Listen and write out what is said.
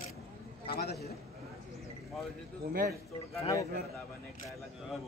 कामात असेल. उमेश.